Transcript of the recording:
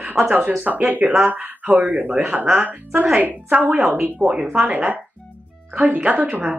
我就算11月啦，去完旅行啦，真係周遊列國完翻嚟咧，佢而家都仲係。